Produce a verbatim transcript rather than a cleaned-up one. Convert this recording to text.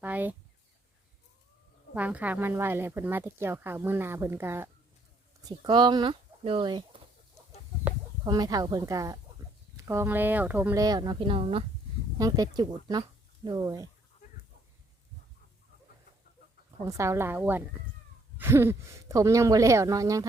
ไป วางคางมันไว้เลยเพิ่นมาแตะเกี่ยวข้าวมื้อหน้าเพิ่นก็ สิกองเนาะโดย ของแม่เฒ่าเพิ่นก็ กองแล้วทมแล้วเนาะพี่น้องเนาะ ยังแต่จูดเนาะโดย ของสาวหลาอ้วน ถมยังบ่แล้วเนาะยัง